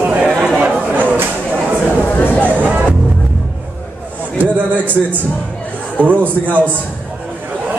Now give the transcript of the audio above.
Dead End Exit och Roasting House.